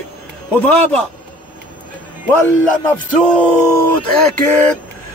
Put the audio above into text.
وضابة ولا مبسوط اكد.